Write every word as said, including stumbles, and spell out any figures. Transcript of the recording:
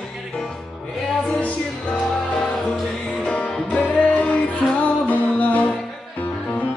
Isn't she lovely? Made from love.